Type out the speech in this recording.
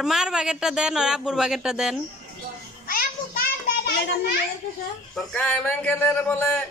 মার বাগেরটা দেন আর আব্বুর বাগেরটা দেন। তোর কায়েম আঙ্কেলের বলে।